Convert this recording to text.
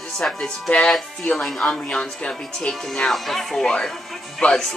Just have this bad feeling Umbreon's gonna be taken out before Buzz.